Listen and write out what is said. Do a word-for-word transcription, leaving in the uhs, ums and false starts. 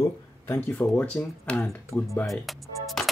Thank you for watching and goodbye.